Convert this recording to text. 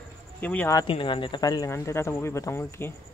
ये मुझे हाथ नहीं लगाने देता, पहले लगाने देता था, वो भी बताऊंगा कि।